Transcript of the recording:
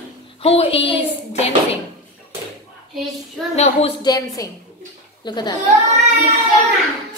Who is dancing? No, who's dancing? Look at that.